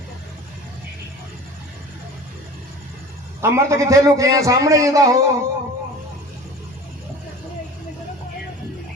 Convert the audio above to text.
امرت کتھے لکیا؟ سامنے جاندا ہو۔